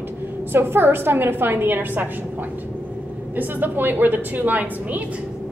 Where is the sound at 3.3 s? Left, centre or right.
Right.